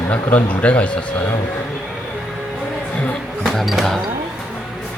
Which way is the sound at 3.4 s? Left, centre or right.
Centre.